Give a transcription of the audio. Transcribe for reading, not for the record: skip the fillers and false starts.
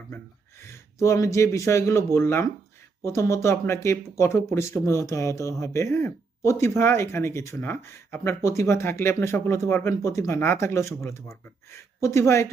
পারবেন না। তো আমি যে বিষয়গুলো বললাম, প্রথমত আপনাকে কঠোর পরিশ্রম হতে হতে হবে, হ্যাঁ? প্রতিভা এখানে কিছু না। আপনার প্রতিভা থাকলে আপনি সফল হতে পারবেন, প্রতিভা না থাকলেও সফল হতে পারবেন। প্রতিভা একটি।